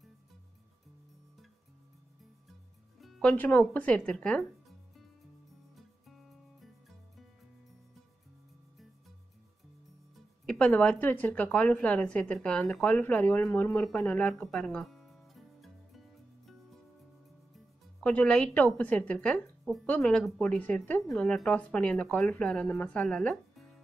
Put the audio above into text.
கொஞ்சமாக உப்பு சேர்த்துருக்கேன். இப்போ அந்த வறுத்து வச்சுருக்க காலிஃப்ளவரை சேர்த்துருக்கேன். அந்த காலிஃப்ளவர் எவ்வளோ மொறுமொறுப்பாக நல்லாயிருக்கு பாருங்கள். கொஞ்சம் லைட்டாக உப்பு சேர்த்துருக்கேன். உப்பு மிளகு பொடி சேர்த்து நல்லா டாஸ் பண்ணி அந்த காலிஃப்ளவர் அந்த மசாலாவில்.